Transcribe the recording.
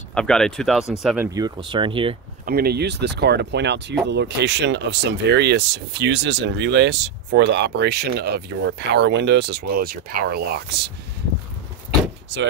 I've got a 2007 Buick Lucerne here. I'm going to use this car to point out to you the location of some various fuses and relays for the operation of your power windows as well as your power locks. So